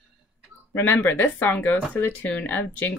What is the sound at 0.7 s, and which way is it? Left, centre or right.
A woman's voice, left.